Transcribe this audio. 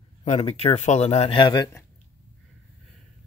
You want to be careful to not have it